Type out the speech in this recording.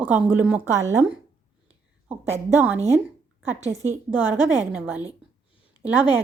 ఒక అంగుళం ముక్క అల్లం, ఒక పెద్ద ఆనియన్ కట్ చేసి దోరగా వేగనివ్వాలి. ఇలా.